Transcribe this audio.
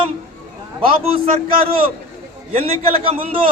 బాబు సర్కారు ఎన్నికలకు ముందు.